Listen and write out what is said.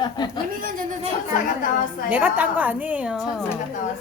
이미건 전도사님. 천사가 나왔어요. 내가 딴 거 아니에요. 천사가 나왔어요.